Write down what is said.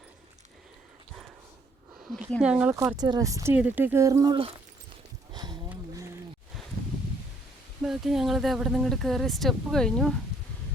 ഞങ്ങൾ കുറച്ച് റെസ്റ്റ് ചെയ്തിട്ട് കയറുന്നുള്ളൂ. ബാക്കി ഞങ്ങളിത് എവിടെ നിങ്ങോട്ട് കയറി സ്റ്റെപ്പ് കഴിഞ്ഞു.